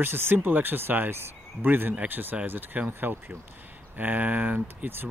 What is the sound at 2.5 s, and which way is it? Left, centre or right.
Speech, right.